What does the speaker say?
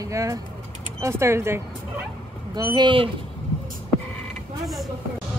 Guys. It's Thursday. Go ahead.